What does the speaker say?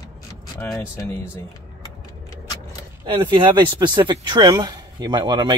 Nice and easy. And if you have a specific trim, you might want to make